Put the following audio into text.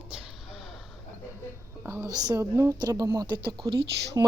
Але все одно треба мати таку річ.